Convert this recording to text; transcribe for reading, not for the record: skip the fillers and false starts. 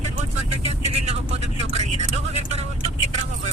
8 стаття Цивільного кодексу України. Договір правоуступки право.